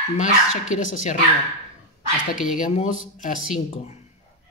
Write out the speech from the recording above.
más Shakiras hacia arriba hasta que lleguemos a 5.